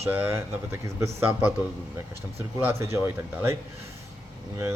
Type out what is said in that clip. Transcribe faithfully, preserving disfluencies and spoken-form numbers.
Nawet jak jest bez sumpa, to jakaś tam cyrkulacja działa i tak dalej.